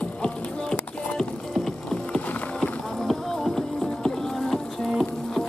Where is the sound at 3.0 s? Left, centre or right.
Centre.